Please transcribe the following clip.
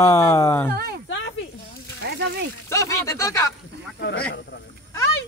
Sofi. Sofi, te toca. Ay.